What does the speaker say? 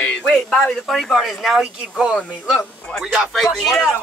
Wait, Bobby, the funny part is now he keep calling me. Look. We got faith in you.